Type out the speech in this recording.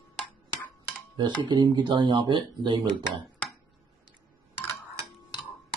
वैसे क्रीम की तरह यहाँ पे दही मिलता है।